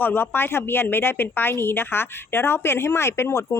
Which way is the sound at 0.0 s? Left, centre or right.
Left.